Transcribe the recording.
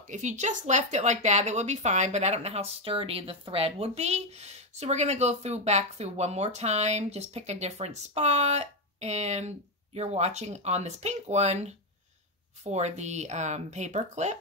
If you just left it like that, it would be fine, but I don't know how sturdy the thread would be. So we're going to go back through one more time. Just pick a different spot, and you're watching on this pink one for the paper clip.